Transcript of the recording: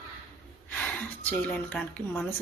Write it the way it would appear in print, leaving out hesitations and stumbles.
చేయలేని కానికి మనసు.